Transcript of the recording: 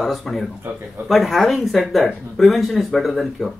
Arrest பண்ணியிருக்கோம். But having said that, prevention is better than cure.